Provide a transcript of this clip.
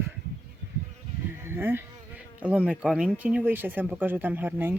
Ага. Ломикамінь тіньовий, зараз я вам покажу там гарненький.